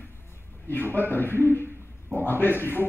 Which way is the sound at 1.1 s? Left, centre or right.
Left.